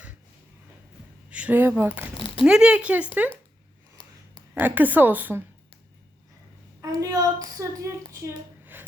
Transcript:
Şuraya bak. Ne diye kestin? Ha, kısa olsun. Anne, ortası diyor ki.